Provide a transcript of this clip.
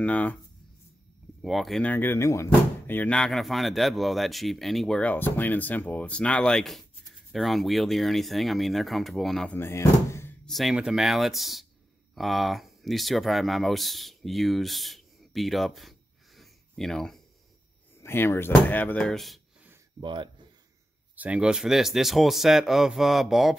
Walk in there and get a new one. And you're not going to find a Deadblow that cheap anywhere else, plain and simple. It's not like they're unwieldy or anything. I mean, they're comfortable enough in the hand. Same with the mallets. These two are probably my most used, beat up, you know, hammers that I have of theirs. But same goes for this. This whole set of ball